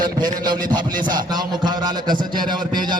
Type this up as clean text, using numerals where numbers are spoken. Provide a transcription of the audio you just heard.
फेरेन लावली थापलीसा. नाव मुखावर आलं, कसं चेहऱ्यावर तेज.